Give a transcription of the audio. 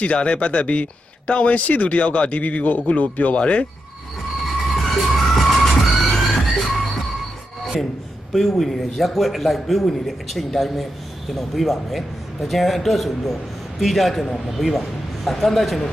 ရှိတာနဲ့ပတ်သက်ပြီးတာဝန်ရှိသူတယောက်က DVB ကိုအခုလိုပြောပါတယ်။ ပေးဝေနေတဲ့ရပ်ကွက်အလိုက်ပေးဝေနေတဲ့အချိန်တိုင်းပဲကျွန်တော်ပေးပါမယ်။သင်္ကြန်အတွက်ဆိုပြီးတော့ပြီးကြကျွန်တော်မပေးပါဘူး။ကန့်သက်ချင်လို့။